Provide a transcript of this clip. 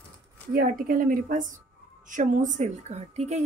ये आर्टिकल है मेरे पास शमू सिल्क का, ठीक है।